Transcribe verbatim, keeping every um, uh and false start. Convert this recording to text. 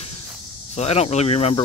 So I don't really remember.